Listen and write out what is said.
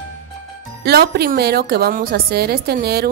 Lo primero que vamos a hacer es tener